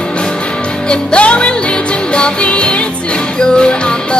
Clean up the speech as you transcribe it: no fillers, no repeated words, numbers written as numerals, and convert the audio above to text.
In the religion of the insecure, I'm the